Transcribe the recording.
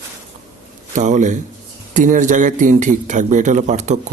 তাহলে 3-এর জায়গায় 3 ঠিক থাকবে, এটা হলো পার্থক্য।